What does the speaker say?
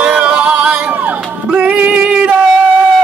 I bleed.